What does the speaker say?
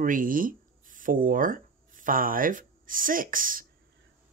3, 4, 5, 6.